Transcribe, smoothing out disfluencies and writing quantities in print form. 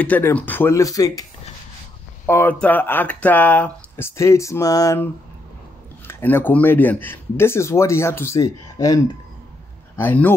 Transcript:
And prolific author, actor, statesman, and a comedian. This is what he had to say, and I know.